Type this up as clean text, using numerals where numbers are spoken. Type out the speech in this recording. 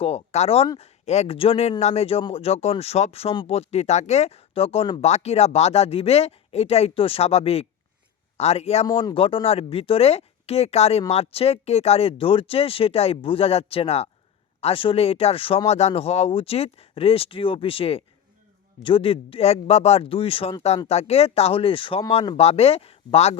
কারণ একজনের নামে যখন সব সম্পত্তি থাকে তখন বাকিরা বাধা দিবে, এটাই তো স্বাভাবিক। আর এমন ঘটনার ভিতরে কে কারে মারছে, কে কারে ধরছে সেটাই বোঝা যাচ্ছে না। আসলে এটার সমাধান হওয়া উচিত রেজিস্ট্রি অফিসে। যদি এক বাবার দুই সন্তান থাকে তাহলে সমানভাবে ভাগ।